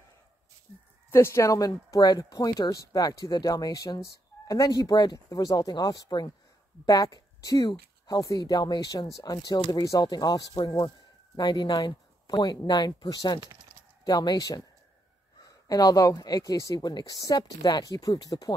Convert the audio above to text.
This gentleman bred pointers back to the Dalmatians, and then he bred the resulting offspring back to healthy Dalmatians until the resulting offspring were 99.9% Dalmatian. And although AKC wouldn't accept that, he proved the point.